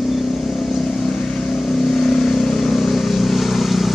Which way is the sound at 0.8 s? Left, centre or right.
Left.